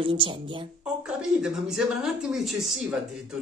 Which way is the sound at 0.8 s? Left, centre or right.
Centre.